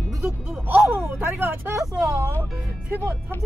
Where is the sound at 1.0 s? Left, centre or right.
Right.